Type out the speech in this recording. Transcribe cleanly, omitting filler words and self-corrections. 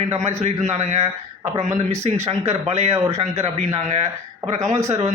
அப்படின்ற மாதிரி சொல்லிட்டு இருந்தானுங்க. அப்புறம் வந்து மிஸ்ஸிங் சங்கர், பழைய ஒரு சங்கர் அப்படின்னாங்க. அப்புறம் கமல் சார்.